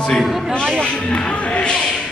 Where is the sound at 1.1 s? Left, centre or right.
Left.